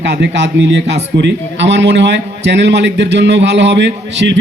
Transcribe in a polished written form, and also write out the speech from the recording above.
কাঁধে কাঁধ মিলিয়ে কাজ করি। আমার মনে হয় চ্যানেল মালিকদের জন্য ভালো হবে, শিল্পী।